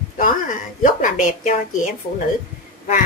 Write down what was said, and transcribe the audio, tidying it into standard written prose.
Có gốc làm đẹp cho chị em phụ nữ. Và.